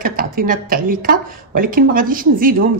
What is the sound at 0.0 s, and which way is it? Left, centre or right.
Speech, right.